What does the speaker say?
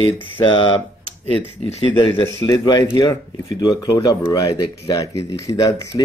You see there is a slit right here. If you do a close-up, right, exactly. You see that slit?